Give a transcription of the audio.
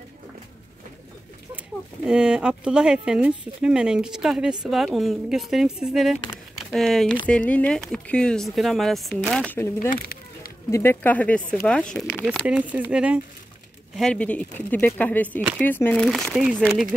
Abdullah Efendi'nin sütlü menengiç kahvesi var. Onu göstereyim sizlere. 150 ile 200 gram arasında. Şöyle bir de dibek kahvesi var. Şöyle göstereyim sizlere. Her biri dibek kahvesi 200, menengiç de 150 gram.